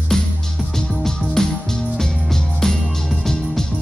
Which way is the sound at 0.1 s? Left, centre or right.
Centre.